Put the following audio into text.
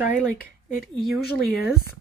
Like it usually is.